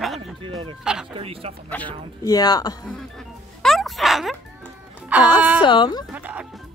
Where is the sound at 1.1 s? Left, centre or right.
Right.